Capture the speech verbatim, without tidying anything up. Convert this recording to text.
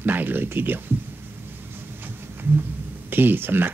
ได้เลยทีเดียว ที่สำนัก